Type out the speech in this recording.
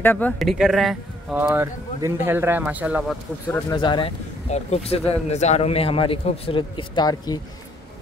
Setup ready कर रहे हैं और दिन ढल रहा है माशाल्लाह, बहुत खूबसूरत नज़ारे हैं और खूबसूरत नज़ारों में हमारी खूबसूरत इफ्तार की।